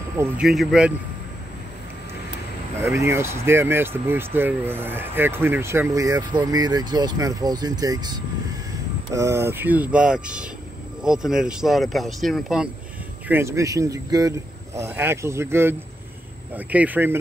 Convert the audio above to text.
All the gingerbread. Everything else is there. Master booster, air cleaner assembly, airflow meter, exhaust manifolds, intakes, fuse box, alternator starter, power steering pump. Transmissions are good. Axles are good. K-frame.